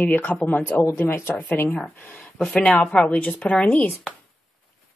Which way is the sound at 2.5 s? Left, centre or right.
Centre.